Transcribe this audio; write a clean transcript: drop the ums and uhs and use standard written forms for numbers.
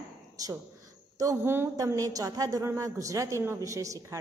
છો. તો હું તમને ચોથા ધોરણમાં ગુજરાતીનો વિષય શીખવાડ.